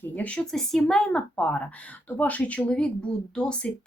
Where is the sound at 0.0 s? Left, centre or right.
Left.